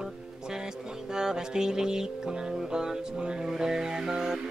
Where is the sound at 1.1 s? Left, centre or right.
Centre.